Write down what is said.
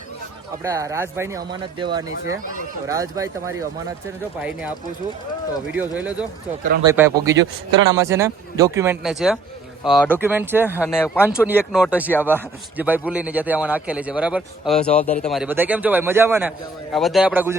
આપણા રાજભાઈની અમાનત દેવાની છે. તો રાજભાઈ, તમારી અમાનત છે ને, જો ભાઈને આપું છું, તો વિડીયો જોઈ લેજો. તો કરણભાઈ પાસે પોગી જો. કરણ, આમાં છે ને ડોક્યુમેન્ટ ને છે, ડોક્યુમેન્ટ છે અને 500ની એક નોટ હશે આમાં, જે ભાઈ ભૂલીને જ્યાંથી આમાં નાખેલી છે, બરાબર? હવે જવાબદારી તમારી. બધા કેમ છો ભાઈ, મજામાં ને? આ બધા આપણા ગુજરાત.